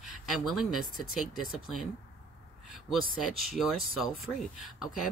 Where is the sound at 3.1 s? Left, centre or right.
Centre.